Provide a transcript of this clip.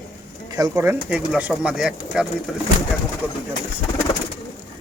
খেয়াল করেন, এগুলা সব মাদি, একটার ভিতরে তিনটা কবুতর দুইটা রয়েছে।